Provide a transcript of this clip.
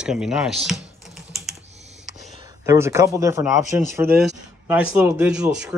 It's gonna be nice. There was a couple different options for this. Nice little digital screen.